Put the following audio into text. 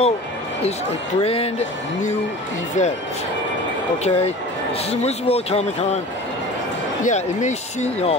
Is a brand new event, okay? This is Wizard World Comic Con. Yeah, it may seem, you know,